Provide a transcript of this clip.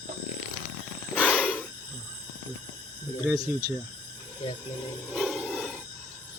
Aggressive છે.